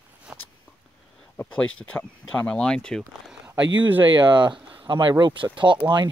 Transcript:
A place to tie my line to. I use a on my ropes a taut line.